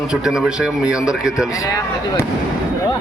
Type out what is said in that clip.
చుట్టిన విషయం మీ అందరికీ తెలుసు.